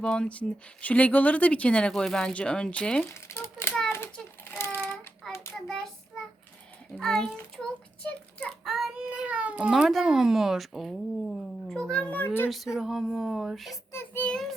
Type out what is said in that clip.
Tabağın içinde. Şu legoları da bir kenara koy bence önce. Çok güzel bir çıktı arkadaşlar. Evet. Ay çok çıktı anne hamur. Onlar da mı hamur? Oo, Çok hamur bir sürü hamur. İstediğim.